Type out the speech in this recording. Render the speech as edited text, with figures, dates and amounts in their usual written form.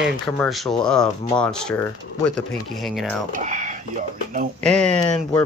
And commercial of Monster with the pinky hanging out. You already know. And we're